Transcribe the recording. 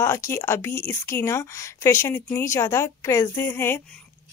कि अभी इसकी ना फैशन इतनी ज़्यादा क्रेज़ है।